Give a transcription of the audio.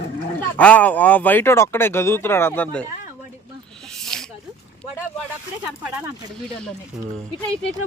ఆ వైట్ వాడు ఒక్కడే గదుగుతున్నాడు అందరినీ. కాదు, వాడు అప్పుడే కనపడాలి అంటాడు వీడియోలోనే. ఇట్లా ఇట్లా ఇట్లా.